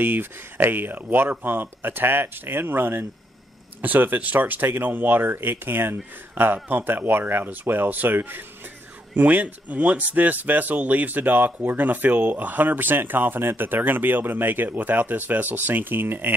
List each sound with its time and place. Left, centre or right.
0.0 s speech: right